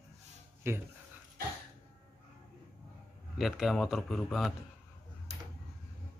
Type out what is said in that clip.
Lihat, lihat kayak motor baru banget.